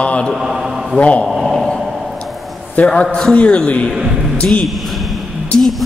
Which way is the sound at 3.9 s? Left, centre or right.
Centre.